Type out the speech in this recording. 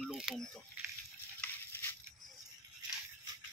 Lukong to.